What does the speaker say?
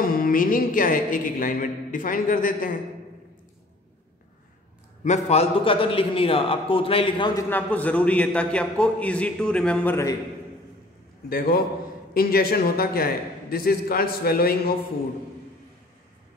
Meaning क्या है एक एक लाइन में डिफाइन कर देते हैं। मैं फालतू का तो लिख नहीं रहा, आपको उतना ही लिख रहा हूं जितना आपको जरूरी है ताकि आपको easy to remember रहे। देखो इंजेशन होता क्या है, this is called swallowing of food.